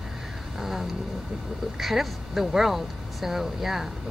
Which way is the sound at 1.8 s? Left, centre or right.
Centre.